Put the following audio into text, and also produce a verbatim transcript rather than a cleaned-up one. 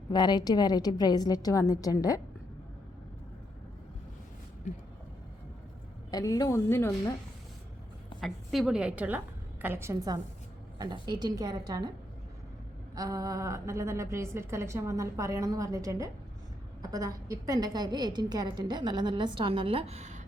Variety variety bracelet വന്നിട്ടുണ്ട്. എല്ലാം ഒന്നിനൊന്ന് അടിപൊളിയായിട്ടുള്ള കളക്ഷൻസാണ്. കണ്ടോ, എയ്റ്റീൻ ക്യാരറ്റാണ്. നല്ല നല്ല ബ്രേസ്ലെറ്റ് കളക്ഷൻ വന്നാൽ പറയണമെന്ന് പറഞ്ഞിട്ടുണ്ട്. അപ്പോൾ ദാ ഇപ്പം എന്റെ കയ്യിൽ എയ്റ്റീൻ ക്യാരറ്റിന്റെ നല്ല നല്ല സ്റ്റോൺ, നല്ല.